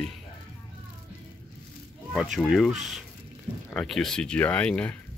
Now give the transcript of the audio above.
Hot Wheels. Aqui o CGI, né?